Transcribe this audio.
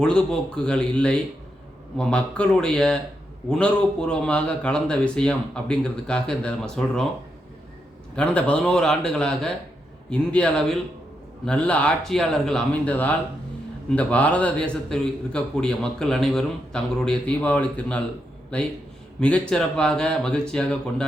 பொழுதுபோக்குகள் இல்லை, மக்களுடைய உணர்வுபூர்வமாக கலந்த விஷயம் அப்படிங்கிறதுக்காக இந்த நம்ம சொல்கிறோம். கடந்த 11 ஆண்டுகளாக இந்திய அளவில் நல்ல ஆட்சியாளர்கள் அமைந்ததால் இந்த பாரத தேசத்தில் இருக்கக்கூடிய மக்கள் அனைவரும் தங்களுடைய தீபாவளி திருநாளை மிகச்சிறப்பாக மகிழ்ச்சியாக கொண்டாடி.